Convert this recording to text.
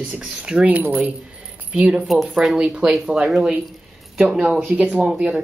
Just extremely beautiful, friendly, playful. I really don't know. She gets along with the other